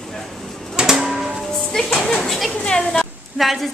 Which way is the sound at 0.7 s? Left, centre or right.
Centre.